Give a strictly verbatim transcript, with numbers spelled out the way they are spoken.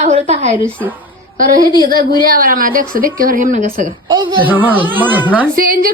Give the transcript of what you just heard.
হরে তা হাই রুসি আর হেদিকে যা ঘুরে আবার আমার দেখছো দেখতে হরে হেমনে গেছে গা। মানুষ মানুষ নাই। চেঞ্জ।